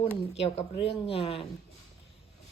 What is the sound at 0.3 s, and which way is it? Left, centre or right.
Speech, left.